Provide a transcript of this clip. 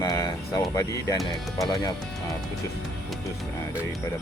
Sawah padi dan kepalanya putus daripada.